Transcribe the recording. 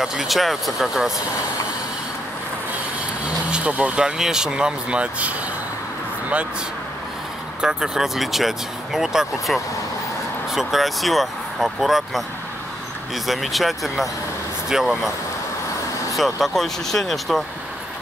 Отличаются как раз, чтобы в дальнейшем нам знать, как их различать. Ну вот так вот все красиво, аккуратно и замечательно сделано. Все, такое ощущение, что